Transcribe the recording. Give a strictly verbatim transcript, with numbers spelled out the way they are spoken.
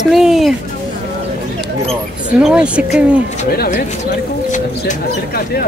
С носиками.